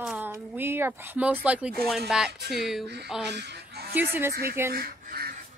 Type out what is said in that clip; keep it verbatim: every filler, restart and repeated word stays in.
Um, we are most likely going back to um, Houston this weekend.